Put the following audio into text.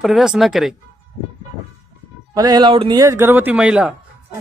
प्रवेश न करे, मतलब अलाउड नहीं है गर्भवती महिला।